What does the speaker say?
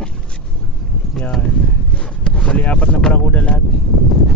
Yan. Bali, apat na barakuda lahat.